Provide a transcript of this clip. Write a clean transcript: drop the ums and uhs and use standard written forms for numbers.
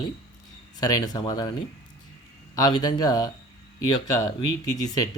సరైన సమాధానాన్ని. ఆ విధంగా ఈ యొక్క VTG set.